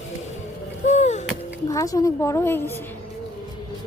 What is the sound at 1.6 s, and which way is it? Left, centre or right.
A woman's voice, centre.